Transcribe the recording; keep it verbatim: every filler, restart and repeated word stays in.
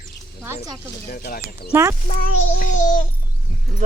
ನಾ.